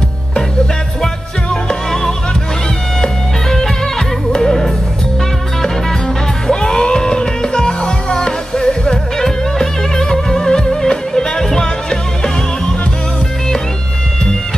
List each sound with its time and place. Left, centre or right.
1.0 s music: centre
6.4 s music: centre